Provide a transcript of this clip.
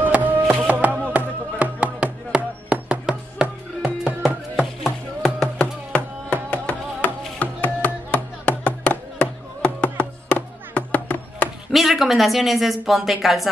Mis recomendaciones es ponte calza.